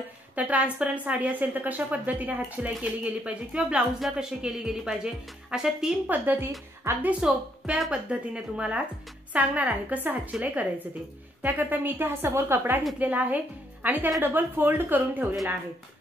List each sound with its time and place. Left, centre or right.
0.4 s a woman's voice: right
6.0 s a woman's voice: right
7.0 s a woman's voice: centre
13.0 s a woman's voice: right